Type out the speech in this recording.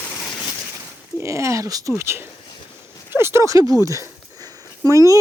Є, ростуть. Щось трохи буде. Мені.